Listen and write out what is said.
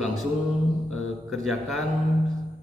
Langsung kerjakan.